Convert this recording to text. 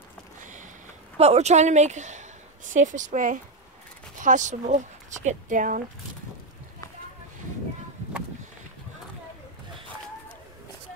But we're trying to make the safest way possible to get down.